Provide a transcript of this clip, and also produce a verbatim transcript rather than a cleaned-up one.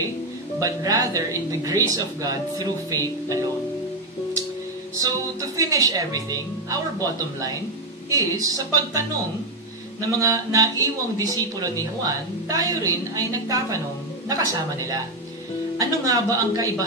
But rather in the grace of God through faith alone. So, to finish everything, our bottom line is sa pagtanong ng mga naiwang disipulo ni Juan, tayo rin ay nagtatanong na kasama nila. Ano nga ba ang kaibahan?